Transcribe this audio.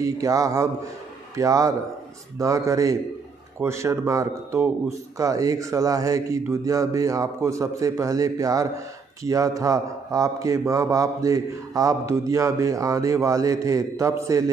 कि क्या हम प्यार ना करें? तो उसका एक सलाह है कि दुनिया में आपको सबसे पहले प्यार किया था आपके माँ बाप ने। आप दुनिया में आने वाले थे तब से।